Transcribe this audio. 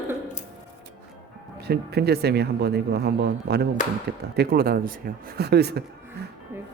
편재쌤이 한번 이거 한번 말해보면 재밌겠다. 댓글로 달아주세요. 그래서.